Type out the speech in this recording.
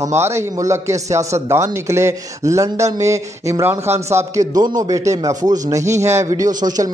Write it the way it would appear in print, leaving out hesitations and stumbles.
हमारे ही मुल्क के सियासतदान निकले। लंदन में इमरान खान साहब के दोनों बेटे महफूज नहीं हैं। Video social.